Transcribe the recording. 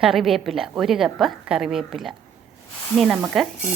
കറിവേപ്പില, 1 കപ്പ് കറിവേപ്പില. ഇനി നമുക്ക് ഈ